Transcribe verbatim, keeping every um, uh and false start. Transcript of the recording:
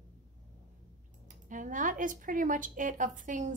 And that is pretty much it of things.